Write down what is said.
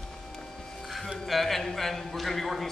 And we're going to be working.